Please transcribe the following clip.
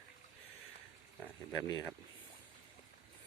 เห็นแบบนี้ครับ